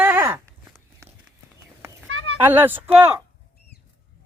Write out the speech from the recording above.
આ લસકો.